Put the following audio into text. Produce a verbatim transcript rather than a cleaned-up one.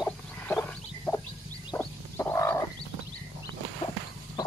(no speech)